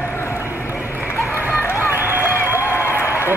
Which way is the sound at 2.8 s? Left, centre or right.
Left.